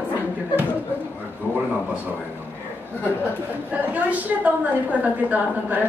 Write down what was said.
どこでナンパしたらええの？酔いしれた女に声かけたらあかんから。